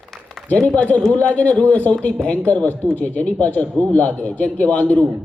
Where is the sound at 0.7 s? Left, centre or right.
Left.